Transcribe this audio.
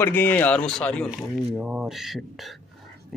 पड़ गई हैं यार वो सारी उनको। यार शिट।